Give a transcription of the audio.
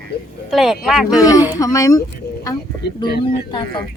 แปลกมากเลย ทำไมเอ้าดูมันมีตาสอง